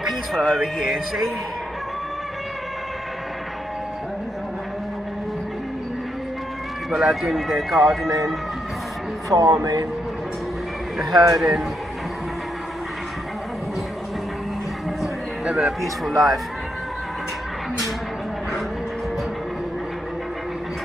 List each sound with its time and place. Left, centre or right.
0.4 s speech: centre
6.9 s speech: centre
9.3 s speech: right
11.3 s a man's voice: centre
15.4 s a sound: centre
15.8 s speech: centre